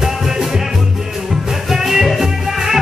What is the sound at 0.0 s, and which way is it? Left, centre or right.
Music, centre.